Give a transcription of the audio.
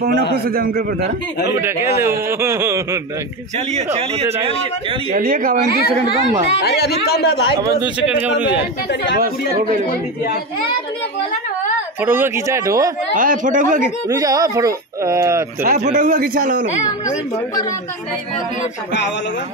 पौना खुश हो जाए उनके पर धरा। अब ढके दे। चलिए चलिए चलिए चलिए। चलिए का 2 सेकंड कम बा। अरे अभी कम है भाई। अब 2 सेकंड कम रुक जाए। बस हो गई। फोटो खींचा है। हाँ, फोटो के रुक जाओ, फोटो। हाँ, फोटो खिंचा लो।